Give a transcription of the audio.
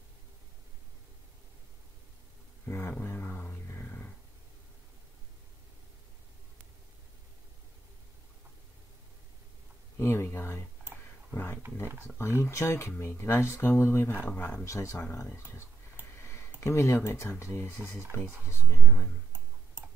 Right, where are we now? Here we go. Right, next. Are you joking me? Did I just go all the way back? Alright, I'm so sorry about this. Just give me a little bit of time to do this. This is basically just a bit annoying.